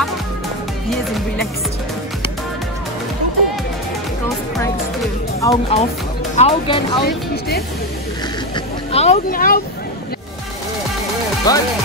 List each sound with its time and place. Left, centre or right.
0.8 s music: centre
5.4 s speech: centre
8.5 s vehicle: centre
11.5 s speech: centre